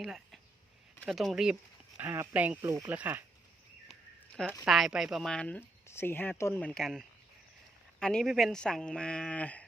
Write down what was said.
นี่แหละ ก็ต้องรีบหาแปลงปลูกแล้วค่ะ ก็ตายไปประมาณ4-5ต้นเหมือนกัน อันนี้พี่เพนสั่งมา